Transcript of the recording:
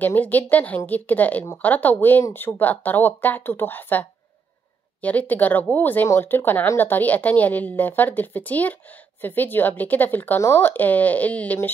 جميل جدا. هنجيب كده المخرطه ونشوف بقى الطراوه بتاعته تحفة، يا ريت تجربوه. زي ما قلت لكم أنا عامله طريقه تانية للفرد الفطير في فيديو قبل كده في القناة، اللي مش.